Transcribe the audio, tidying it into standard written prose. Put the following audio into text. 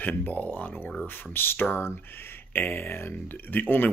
Pinball on order from Stern, and the only